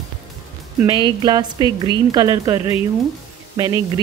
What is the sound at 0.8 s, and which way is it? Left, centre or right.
A woman's voice, centre.